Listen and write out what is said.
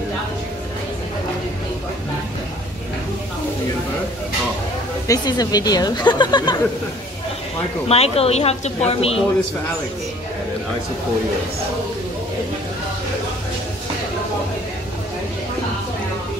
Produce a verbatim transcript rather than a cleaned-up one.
Oh. This is a video. Michael. Michael, you have to pour me. You have to pour this for Alex. And then Alex will pour yours.